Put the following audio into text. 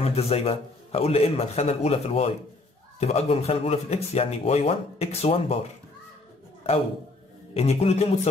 ده إزاي بقى؟ هقول يا اما الخانة الأولى في ال Y تبقى أكبر من الخانة الأولى في ال X، يعني Y 1 X 1 بار، أو ان يكونوا الاثنين.